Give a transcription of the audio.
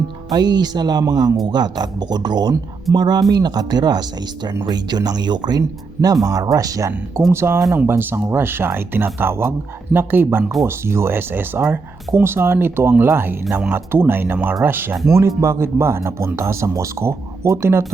Ay isa lamang ang ugat at bukod roon, maraming nakatira sa eastern region ng Ukraine na mga Russian, kung saan ang bansang Russia ay tinatawag na Kievan Rus USSR, kung saan ito ang lahi ng mga tunay na mga Russian. Ngunit bakit ba napunta sa Moscow o tinatawag